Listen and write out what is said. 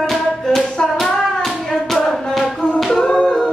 Ada kesalahan yang pernah ku.